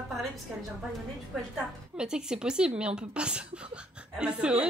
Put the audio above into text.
Parler parce qu'elle est genre bâillonnée, du coup elle tape. Mais tu sais que c'est possible, mais on peut pas savoir. Et c'est